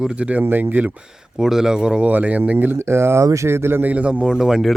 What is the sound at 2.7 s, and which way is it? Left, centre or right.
Speech, right.